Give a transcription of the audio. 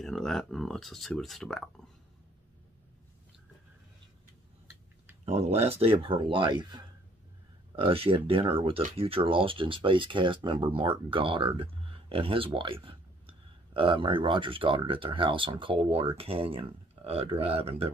Into that, and let's see what it's about. Now, on the last day of her life, she had dinner with the future Lost in Space cast member Mark Goddard and his wife, Mary Rogers Goddard, at their house on Coldwater Canyon Drive in Beverly.